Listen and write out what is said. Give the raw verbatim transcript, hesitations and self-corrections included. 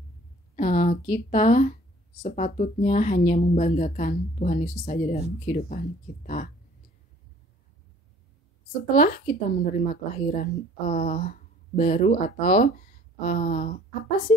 Uh, kita sepatutnya hanya membanggakan Tuhan Yesus saja dalam kehidupan kita. Setelah kita menerima kelahiran uh, baru atau uh, apa sih?